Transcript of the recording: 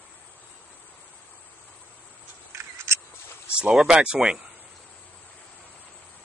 Slower backswing.